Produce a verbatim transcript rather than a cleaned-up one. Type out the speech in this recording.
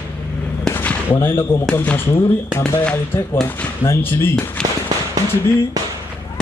Wanaenda kumwokoa mtu mashuhuri ambaye alitekwa na nchi B. Nchi B.